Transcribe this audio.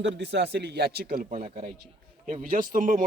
दिसत असेल याची कल्पना करायची. हे विजयस्तंभ.